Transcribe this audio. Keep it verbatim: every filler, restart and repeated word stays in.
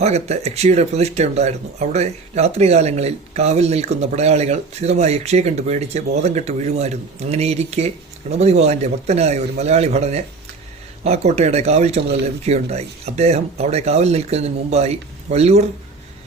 ഭാഗത്ത് യക്ഷിയുടെ പ്രതിഷ്ഠയുണ്ടായിരുന്നു. അവിടെ രാത്രികാലങ്ങളിൽ കാവൽ നിൽക്കുന്ന പടയാളികൾ സ്ഥിരമായി യക്ഷിയെ കണ്ട് പേടിച്ച് ബോധം കെട്ട് വീഴുമായിരുന്നു. അങ്ങനെയിരിക്കെ ഗണപതി ഭഗവാന്റെ ഭക്തനായ ഒരു മലയാളി ഭടന് ആ കോട്ടയുടെ കാവൽ ചുമതല ലഭിക്കുകയുണ്ടായി. അദ്ദേഹം അവിടെ കാവൽ നിൽക്കുന്നതിന് മുമ്പായി വള്ളിയൂർ.